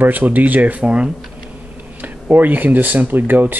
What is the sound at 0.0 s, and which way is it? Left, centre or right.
Speech, right.